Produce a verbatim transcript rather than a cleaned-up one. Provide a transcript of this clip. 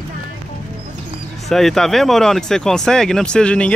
Isso aí, tá vendo, Moroni, que você consegue? Não precisa de ninguém.